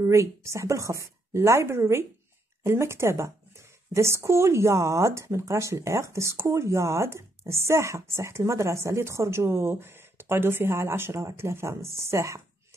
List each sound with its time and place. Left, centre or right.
0.0 s speech: right